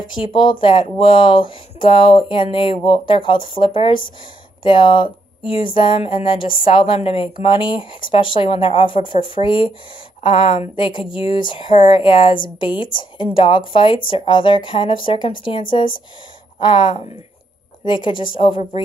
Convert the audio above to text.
People that will go and they're called flippers. They'll use them and then just sell them to make money, especially when they're offered for free. They could use her as bait in dog fights or other kind of circumstances. They could just overbreed.